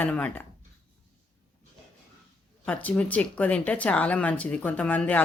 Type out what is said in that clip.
అనమాట. పచ్చిమిర్చి ఎక్కువ తింటే చాలా మంచిది. కొంతమంది.